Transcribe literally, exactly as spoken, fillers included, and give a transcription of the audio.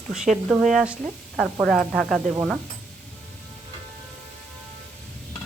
একটু সেদ্ধ হয়ে আসলে তারপরে আর ঢাকা দেব না।